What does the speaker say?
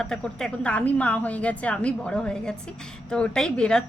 করতে। এখন তো আমি মা হয়ে গেছে, আমি বড় হয়ে গেছি, তো ওটাই বেরাচ্ছে।